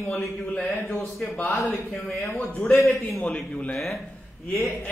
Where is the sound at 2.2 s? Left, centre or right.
Left.